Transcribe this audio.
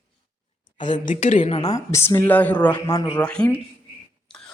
அது திக்ர் என்னன்னா, பிஸ்மில்லாஹிர் ரஹ்மான் ரஹீம்.